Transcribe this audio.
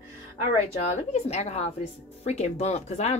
All right, y'all. Let me get some alcohol for this freaking bump because I'm